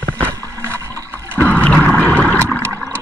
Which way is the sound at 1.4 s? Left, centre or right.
Centre.